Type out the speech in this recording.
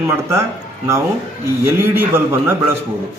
ಮಾಡ್ತಾ ನಾವು ಈ LED ಬಲ್ಬನ್ನು ಬಳಸ್ಬೋದು.